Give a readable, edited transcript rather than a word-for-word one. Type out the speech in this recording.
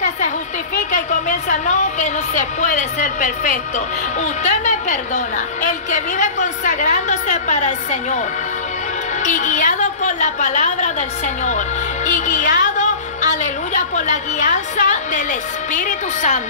Se justifica y comienza, no, que no se puede ser perfecto. Usted me perdona, el que vive consagrándose para el Señor y guiado por la palabra del Señor y guiado, aleluya, por la guianza del Espíritu Santo.